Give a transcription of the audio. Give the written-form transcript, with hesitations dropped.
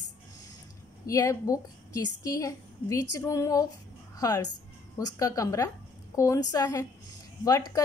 यह बुक किसकी है? Which room of hers? उसका कमरा कौन सा है? What